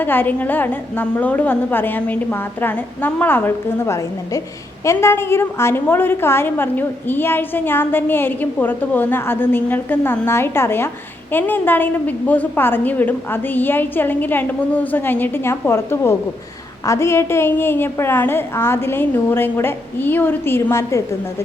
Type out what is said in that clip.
കാര്യങ്ങളാണ് നമ്മളോട് വന്ന് പറയാൻ വേണ്ടി മാത്രമാണ് നമ്മൾ അവൾക്ക് എന്ന് പറയുന്നുണ്ട്. എന്താണെങ്കിലും അനുമോൾ ഒരു കാര്യം പറഞ്ഞു, ഈ ആഴ്ച ഞാൻ തന്നെയായിരിക്കും പുറത്തു പോകുന്നത്, അത് നിങ്ങൾക്ക് നന്നായിട്ടറിയാം. എന്നെ എന്താണെങ്കിലും ബിഗ് ബോസ് പറഞ്ഞു വിടും, അത് ഈ ആഴ്ച അല്ലെങ്കിൽ 2-3 ദിവസം കഴിഞ്ഞിട്ട് ഞാൻ പുറത്തു പോകും. അത് കേട്ട് കഴിഞ്ഞപ്പോഴാണ് ആദിലയും നൂറയും കൂടെ ഈ ഒരു തീരുമാനത്തിൽ എത്തുന്നത്.